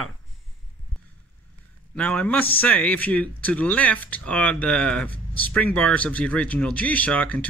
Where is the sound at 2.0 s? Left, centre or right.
Centre.